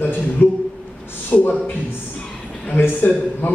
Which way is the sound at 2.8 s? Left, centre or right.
Left.